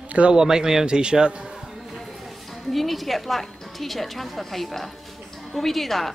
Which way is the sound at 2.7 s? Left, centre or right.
Centre.